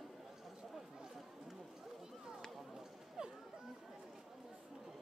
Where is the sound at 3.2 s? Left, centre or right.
Centre.